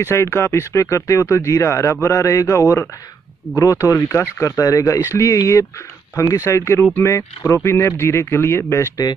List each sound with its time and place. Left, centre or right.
0.0 s speech: left